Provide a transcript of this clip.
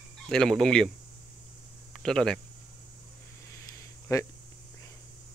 Đây là một bông liềm rất là đẹp. Đấy.